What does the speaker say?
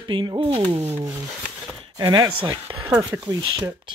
Ooh, and that's like perfectly shipped.